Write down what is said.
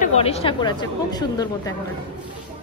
গণেশ ঠাকুর আছে, খুব সুন্দর মতো একটা।